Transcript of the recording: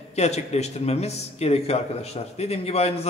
gerçekleştirmemiz gerekiyor arkadaşlar. Dediğim gibi aynı